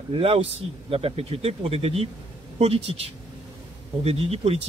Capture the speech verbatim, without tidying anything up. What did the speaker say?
Là aussi, la perpétuité pour des délits politiques. Pour des délits politiques.